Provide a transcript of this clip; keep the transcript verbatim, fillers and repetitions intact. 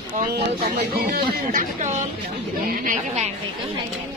Còn còn mình đi tắt trơn. Dạ, hai cái bàn thì có hai cái.